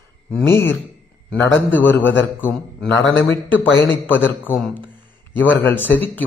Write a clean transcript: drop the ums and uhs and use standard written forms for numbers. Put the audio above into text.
நீர் நடந்து வருவதற்கும் நடனமிட்டு பயணிப்பதற்கும் இவர்கள் செதுக்கி.